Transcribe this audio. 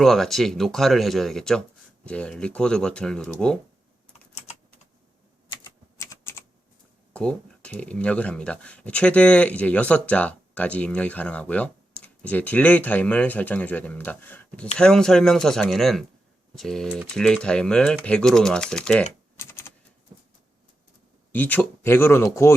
와 같이 녹화를 해줘야 되겠죠. 이제 record 버튼을 누르고 이렇게 입력을 합니다. 최대 이제 6자까지 입력이 가능하고요. 이제 delay time을 설정해 줘야 됩니다. 사용 설명서상에는 이제 delay time을 100으로 놓았을 때 2초, 100으로 놓고.